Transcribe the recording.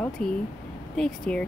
the exterior.